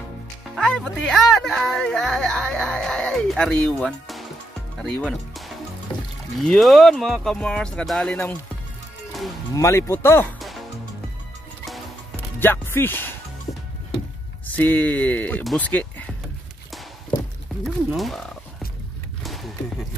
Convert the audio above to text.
Ay, putian! Ay, ay, ay, ay, ay, ay. Ariwan. Ariwan, oh. Yun, mga kamars, nakadali ng maliputo. Jackfish. Si Buski. Yun, no? Wow.